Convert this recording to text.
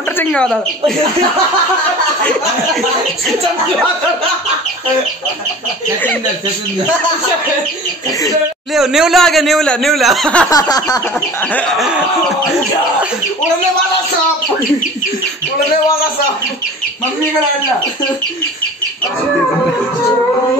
चमगादड़। ले नेवला आ गया, नेवला नेवला। उड़ने वाला सांप, उड़ने वाला सांप। मम्मी का लाडला।